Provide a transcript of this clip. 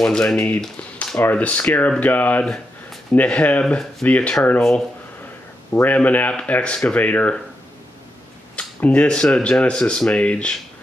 Ones I need are the Scarab God, Neheb the Eternal, Ramunap Excavator, Nissa Genesis Mage,